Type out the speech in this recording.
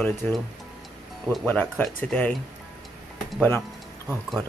To do with what I cut today. But oh God.